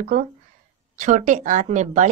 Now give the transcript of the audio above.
को छोटे आंत में बड़ी।